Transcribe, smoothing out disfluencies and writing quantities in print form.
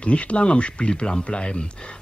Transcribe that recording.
Nicht lang am Spielplan bleiben.